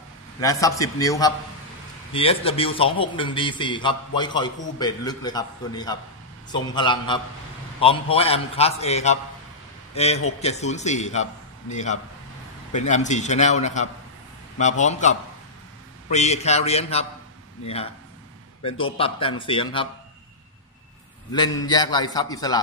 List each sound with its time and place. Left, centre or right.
0.4 s a man's voice: centre
18.6 s a man's voice: centre
21.6 s a man's voice: centre